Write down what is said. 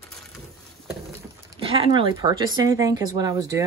I hadn't really purchased anything because what I was doing